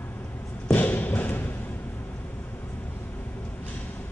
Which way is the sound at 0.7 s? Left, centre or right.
Left.